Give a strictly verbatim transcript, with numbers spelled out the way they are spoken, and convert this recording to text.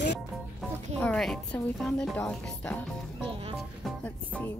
Okay. Alright, so we found the dog stuff. Yeah. Let's see.